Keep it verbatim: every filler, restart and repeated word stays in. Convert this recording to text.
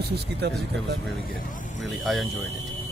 محسوس کیتا تسیں؟ It was really good. Really, I enjoyed it.